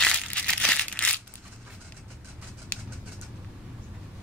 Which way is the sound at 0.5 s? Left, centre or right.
Centre.